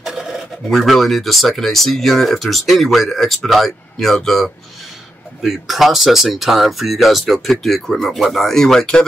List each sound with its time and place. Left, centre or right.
0.0 s speech: centre